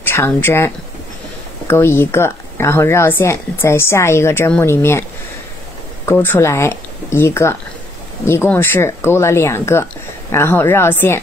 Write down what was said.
长针，钩一个，然后绕线在下一个针目里面勾出来一个，一共是勾了2个，然后绕线。